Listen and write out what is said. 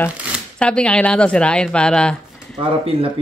Sabi nga, kailangan daw sirain para Para pin na.